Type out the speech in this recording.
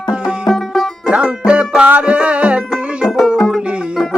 কি জানতে পারে বিষ বলি।